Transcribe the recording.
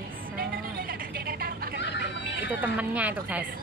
Itu temennya itu guys.